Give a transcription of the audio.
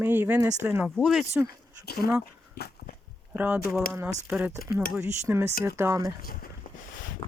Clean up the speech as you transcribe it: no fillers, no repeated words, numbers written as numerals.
Ми її винесли на вулицю, щоб вона радувала нас перед новорічними святами.